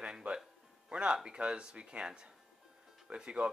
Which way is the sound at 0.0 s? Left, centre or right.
Right.